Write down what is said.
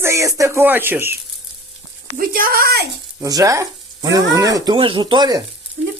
Їсти хочеш? Витягай! Вже? Вони, думаєш, готові? Вони.